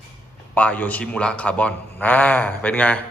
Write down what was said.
ปลายโยชิมุระคาร์บอนเป็นไง